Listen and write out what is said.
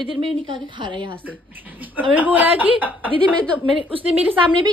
देर में निकाल के खा रहा है यहाँ से। और मैंने बोला कि दीदी, मैं तो मैंने उसने मेरे सामने भी।